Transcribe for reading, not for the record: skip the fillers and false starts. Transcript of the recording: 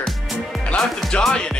And I have to die in